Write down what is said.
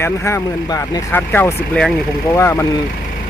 150,000 บาทในคลัตช์90 แรงนี่ผมก็ว่ามัน